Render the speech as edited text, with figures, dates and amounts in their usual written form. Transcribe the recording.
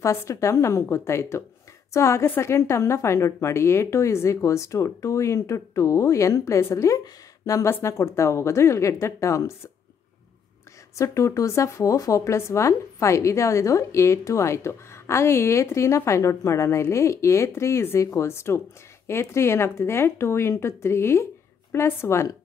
First term ನಮಗೆ ಗೊತ್ತಾಯಿತು. So ಹಾಗೆ ಸೆಕೆಂಡ್ ಟರ್ಮ್ನ ಫೈಂಡ್ ಔಟ್ ಮಾಡಿ. A two is equals to two into two, n ಪ್ಲೇಸಲ್ಲಿ ನಂಬರ್ಸ್ನ ಕೊಡ್ತಾ ಹೋಗೋದು, you'll get the terms. So two twos 4, 4 plus 1 5. ಇದು ಯಾವುದಿದು? ಎ ಟು ಆಯಿತು. ಹಾಗೆ ಎ ತ್ರೀನ ಫೈಂಡ್ ಔಟ್ ಮಾಡೋಣ ಇಲ್ಲಿ. A three is equals to, a three ಏನಾಗ್ತಿದೆ? Two into three plus one.